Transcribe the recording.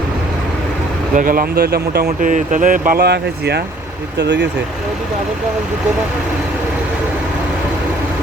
যাক আলহামদুলিল্লাহ, মোটামুটি তাহলে ভালো খাইছি। হ্যাঁ, ইফতার হয়ে গেছে।